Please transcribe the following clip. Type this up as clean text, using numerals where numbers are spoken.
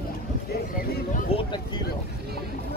Quarter kilo.